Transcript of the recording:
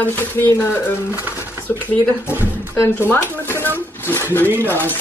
Habe ich so kleine Tomaten mitgenommen. So kleine.